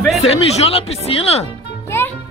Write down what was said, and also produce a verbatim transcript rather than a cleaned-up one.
Você mijou na piscina? Quê?